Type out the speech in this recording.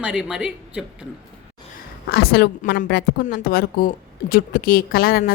మరీ మరీ చెప్తున్నా. అసలు మనం బ్రతికున్నంత వరకు జుట్టుకి కలర్ అన్నది.